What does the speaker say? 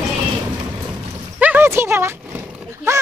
อ้าว จริงแท้วะ